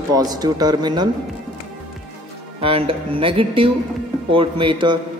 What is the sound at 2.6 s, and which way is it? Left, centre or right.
A man's voice, right.